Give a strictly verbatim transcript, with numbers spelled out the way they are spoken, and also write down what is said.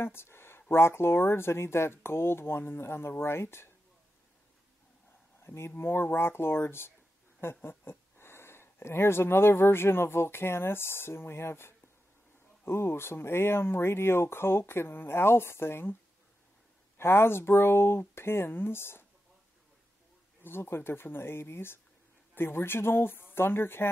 Rock Lords. I need that gold one in the, on the right. I need more Rock Lords. And here's another version of Vulcanus, and we have, ooh, some A M Radio Coke and an Alf thing. Hasbro pins. Those look like they're from the eighties. The original Thundercats.